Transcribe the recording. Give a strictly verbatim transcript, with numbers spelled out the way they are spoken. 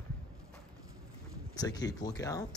To Cape Lookout.